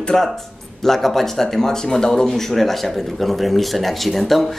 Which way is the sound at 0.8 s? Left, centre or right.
Centre.